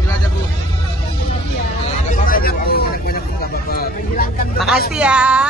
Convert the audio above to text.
Aja, Bu. Nggak apa-apa, Bu, ambil banyak-banyak nggak apa-apa. Makasih ya.